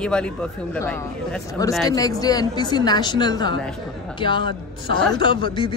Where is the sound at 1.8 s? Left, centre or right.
Centre.